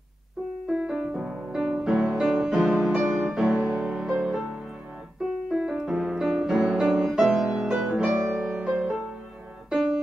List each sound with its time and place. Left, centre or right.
0.7 s music: centre
5.7 s music: centre
8.4 s music: centre